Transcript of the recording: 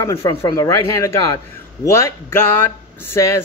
Coming from the right hand of God. What God says.